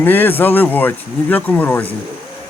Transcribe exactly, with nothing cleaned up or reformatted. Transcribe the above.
Не заливати ні в якому разі.